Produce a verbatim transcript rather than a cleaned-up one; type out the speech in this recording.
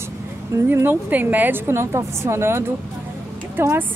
Não tem médico, não tá funcionando. Então, assim,